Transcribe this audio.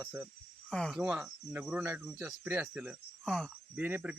असेल किंवा नग्रो नायट्रोजनच्या स्प्रे असतील, बेने.